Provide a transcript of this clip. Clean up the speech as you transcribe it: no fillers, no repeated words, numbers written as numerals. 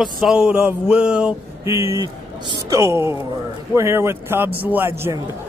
Episode of Will He Score? We're here with Cubs legend